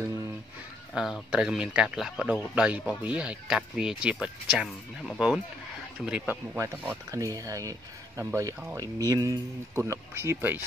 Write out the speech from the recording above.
ងត្រូវមានការផ្លាស់ប្ដូរដីរបស់វាហើយកាត់វាជាប្រចាំណាបងប្អូន។ ជម្រាបប្រាប់មុខម៉ែទាំងអស់គ្នាហើយ ដើម្បីឲ្យមានគុណភាពហើយ។